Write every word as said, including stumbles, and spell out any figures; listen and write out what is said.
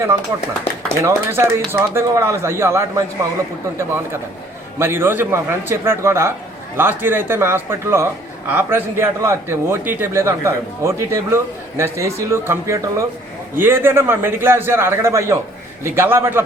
నేను అనుకుంటున్నాను. నేను ఒకసారి స్వార్థంగా కూడా ఆలోచిస్తాను, అయ్యో అలాంటి మంచి మా ఊళ్ళో పుట్టుంటే బాగుంది కదా. మరి ఈరోజు మా ఫ్రెండ్స్ చెప్పినట్టు కూడా లాస్ట్ ఇయర్ అయితే మా హాస్పిటల్లో ఆపరేషన్ థియేటర్లో ఓటీ టేబుల్ ఏదో అంటారు, OT table, next ఏసీలు, కంప్యూటర్లు ఏదైనా మా మెడికల్ ఆఫీసర్ అడగడం అయ్యాం. ఈ గల్లాబెట్ల.